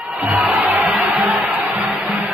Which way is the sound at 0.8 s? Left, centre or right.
Centre.